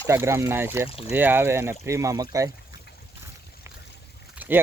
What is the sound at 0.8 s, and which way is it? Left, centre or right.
Speech, left.